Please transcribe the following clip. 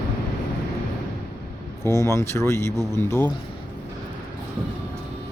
고무망치로 이 부분도.